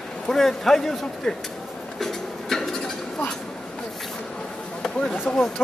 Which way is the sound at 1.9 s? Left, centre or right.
Centre.